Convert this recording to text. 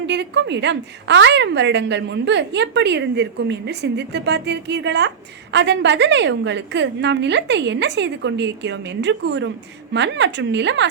கொண்டிருக்கும் இடம் 1000 வருடங்கள் முன்பு எப்படி இருந்திருக்கும் என்று சிந்தித்து பார்த்திருக்கிறீர்களா? அதன் பதிலை உங்களுக்கு நாம் நிலத்தை என்ன செய்து கொண்டிருக்கிறோம் என்று கூறும். மண் மற்றும் நில.